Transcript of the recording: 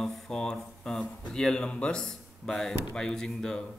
for real numbers by using the